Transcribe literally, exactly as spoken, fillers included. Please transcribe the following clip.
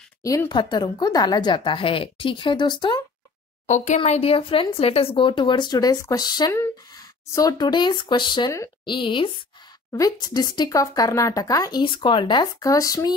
इन पत्थरों को डाला जाता है। ठीक है दोस्तों। Okay my dear friends, let us go towards today's question. So today's question is, which district of Karnataka is called as Kashmir?